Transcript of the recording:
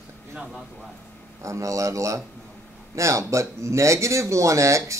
You're not allowed to laugh. I'm not allowed to laugh? No. Now, but negative 1x.